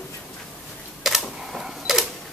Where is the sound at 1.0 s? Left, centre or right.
Centre.